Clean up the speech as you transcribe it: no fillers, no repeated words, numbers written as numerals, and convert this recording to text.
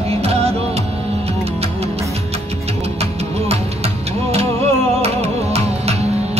કિનારો.